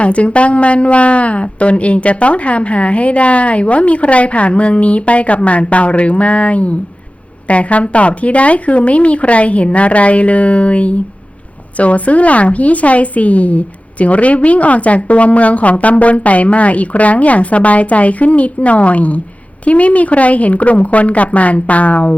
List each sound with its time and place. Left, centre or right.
0.0 s a woman's voice: left